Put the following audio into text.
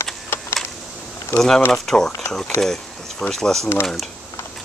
Doesn't have enough torque. Okay, that's first lesson learned.